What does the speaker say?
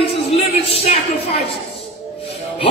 As living sacrifices.